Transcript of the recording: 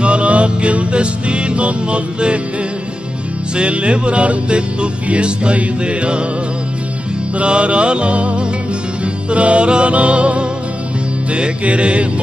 Ojalá que el destino nos deje celebrarte tu fiesta ideal. Trarala, trarala, te queremos.